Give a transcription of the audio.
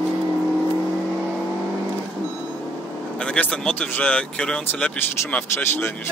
Jednak jest ten motyw, że kierujący lepiej się trzyma w krześle niż